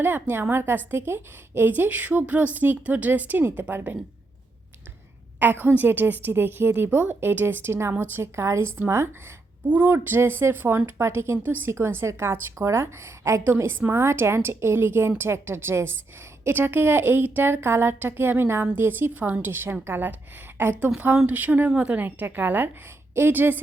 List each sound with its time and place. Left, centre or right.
0.0 s a woman's voice: right
5.4 s a woman's voice: right
9.6 s speech: right
9.9 s a woman's voice: right
11.0 s a woman's voice: right
11.4 s a woman's voice: right